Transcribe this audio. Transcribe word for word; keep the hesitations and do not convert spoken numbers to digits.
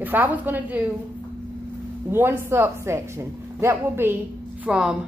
If I was gonna do one subsection, that will be from